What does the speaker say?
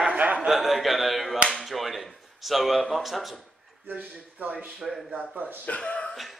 That they're going to join in. So, Mark Sampson. You should dive straight into that bus.